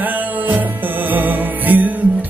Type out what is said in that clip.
I love you.